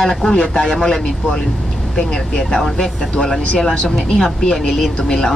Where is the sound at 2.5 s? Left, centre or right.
Centre.